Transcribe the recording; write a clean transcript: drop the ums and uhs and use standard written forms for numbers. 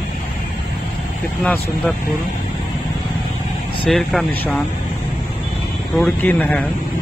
कितना सुंदर पुल, शेर का निशान, रुड़की नहर।